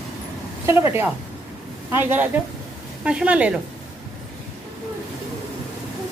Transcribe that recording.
चलो बेटे आओ, हाँ इधर आ जाओ, माशिमा ले लो।